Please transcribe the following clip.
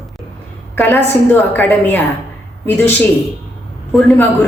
ಕಲಾ ಸಿಂಧು ಅಕಾಡೆಮಿಯ ವಿದುಷಿ ಪೂರ್ಣಿಮಾ.